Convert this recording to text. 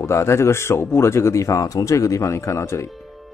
的，在这个手部的这个地方啊，从这个地方你看到这里。